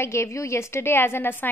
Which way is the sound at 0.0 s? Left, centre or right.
Left.